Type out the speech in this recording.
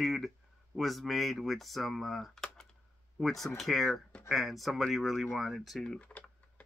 Dude was made with some care, and somebody really wanted to.